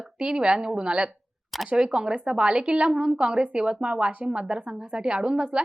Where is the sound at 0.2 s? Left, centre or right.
Right.